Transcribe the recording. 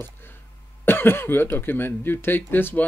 Word document. You take this one.